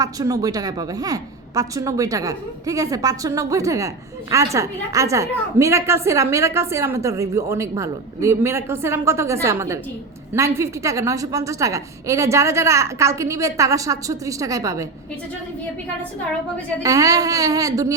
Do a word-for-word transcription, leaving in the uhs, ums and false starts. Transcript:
পাঁচশো নব্বই টাকায় পাবে। হ্যাঁ, পাঁচশো নব্বই টাকা, ঠিক আছে, পাঁচশো নব্বই টাকা। আচ্ছা আচ্ছা, মিরাকাল সেরাম, মিরাকাল সেরামে তো রিভিউ অনেক ভালো। মিরাকাল সেরাম কত গেছে আমাদের? নাইন ফিফটি টাকা, নয়শো পঞ্চাশ টাকা। এটা যারা যারা কালকে নিবে তারা সাতশো ত্রিশ টাকায় পাবে। এটা যদি ভিআইপি কার্ড আছে তারাও পাবে, যাদের হ্যাঁ হ্যাঁ হ্যাঁ দুনিয়া।